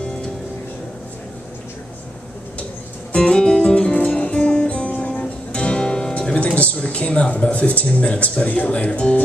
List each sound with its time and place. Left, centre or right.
3.1 s music: left
4.2 s music: left
4.5 s music: left
6.8 s a sound: left
7.5 s speech: left